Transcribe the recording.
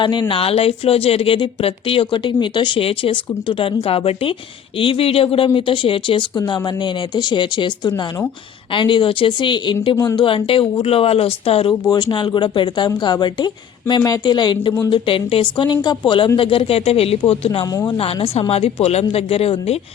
కానీ నా లైఫ్లో జరిగేది ప్రతి ఒక్కటి మీతో షేర్ చేసుకుంటున్నాను కాబట్టి ఈ వీడియో కూడా మీతో షేర్ చేసుకుందామని నేనైతే షేర్ చేస్తున్నాను. అండ్ ఇది వచ్చేసి ఇంటి ముందు, అంటే ఊర్లో వాళ్ళు వస్తారు, భోజనాలు కూడా పెడతాం కాబట్టి మేమైతే ఇలా ఇంటి ముందు టెంట్ వేసుకొని ఇంకా పొలం దగ్గరికి అయితే వెళ్ళిపోతున్నాము. నాన్న సమాధి పొలం దగ్గరే ఉంది.